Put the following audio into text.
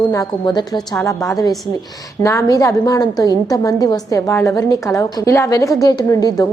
నాకు మొదట్లో చాలా బాధ వేసింది. నా మీద అభిమానంతో ఇంతమంది వస్తే వాళ్ళెవరిని కలవకుండా ఇలా వెనుక గేటు నుండి దొంగ.